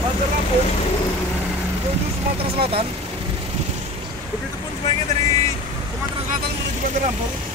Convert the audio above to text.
Bandar Lampung menuju Sumatera Selatan. Begitupun sebaliknya dari Sumatera Selatan menuju Bandar Lampung.